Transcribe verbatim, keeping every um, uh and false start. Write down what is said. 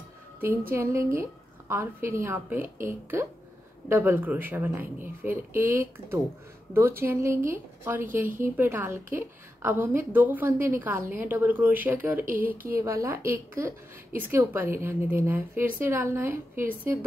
तीन चैन लेंगे और फिर यहाँ पे एक डबल क्रोशिया बनाएंगे, फिर एक दो दो चैन लेंगे और यहीं पे डाल के अब हमें दो फंदे निकालने हैं डबल क्रोशिया के और एक ये वाला एक इसके ऊपर ही रहने देना है। फिर से डालना है, फिर से।